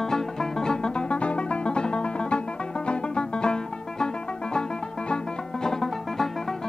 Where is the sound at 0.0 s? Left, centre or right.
Centre.